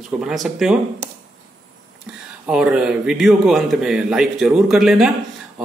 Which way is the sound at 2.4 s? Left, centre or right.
Centre.